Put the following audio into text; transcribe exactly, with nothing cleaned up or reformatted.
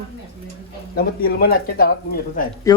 તમે તેલમાં નાખીએ તો મીઠું થાય.